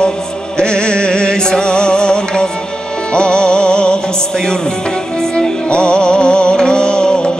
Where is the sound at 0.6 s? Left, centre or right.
Left.